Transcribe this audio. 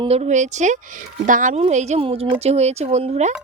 সুন্দর হয়েছে, দারুণ, এই যে মুচমুচে হয়েছে বন্ধুরা।